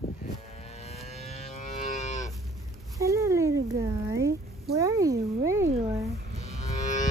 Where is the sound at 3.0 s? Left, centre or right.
Centre.